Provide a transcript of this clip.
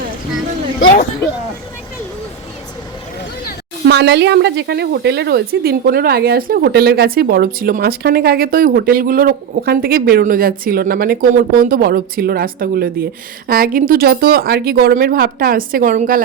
মানালি আমরা যেখানে হোটেলে রয়েছি, দিন 15 আগে আসলে হোটেলের কাছেই বরফ ছিল। মাসখানেক আগে তো ওই হোটেলগুলোর ওখান থেকে বেরোনো যাচ্ছিল না, মানে কোমর পর্যন্ত বরফ ছিল রাস্তাগুলো দিয়ে। কিন্তু যত আর কি গরমের ভাবটা আসছে, গরমকাল।